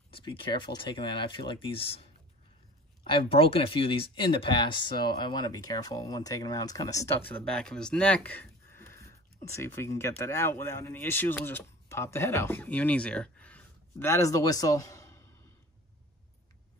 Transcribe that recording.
Just be careful taking that. I feel like these, I've broken a few of these in the past, so I want to be careful when taking them out. It's kind of stuck to the back of his neck. Let's see if we can get that out without any issues. We'll just pop the head out. Even easier. That is the whistle.